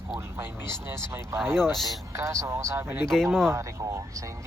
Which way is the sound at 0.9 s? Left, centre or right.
Right.